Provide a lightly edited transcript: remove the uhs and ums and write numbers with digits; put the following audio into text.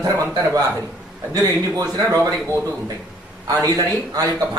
అంతర్వాహిని, అందులో ఎన్ని పోసినా లోపలికి పోతూ ఉంటాయి. ఆ నీళ్ళని ఆ యొక్క.